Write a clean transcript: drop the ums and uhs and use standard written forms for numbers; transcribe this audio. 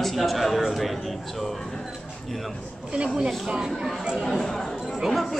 Each other already. So, yun lang. So nagulat ka? Oo nga po.